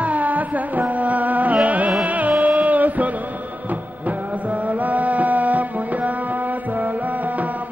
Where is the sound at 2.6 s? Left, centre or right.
Right.